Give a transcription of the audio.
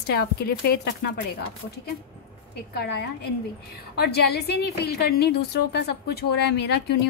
है आपके लिए, फेथ रखना पड़ेगा आपको, ठीक है। एक कार्ड आया एनवी, और जेलसी नहीं फील करनी, दूसरों का सब कुछ हो रहा है मेरा क्यों नहीं।